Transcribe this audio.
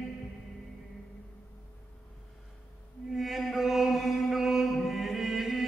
In domum Domini.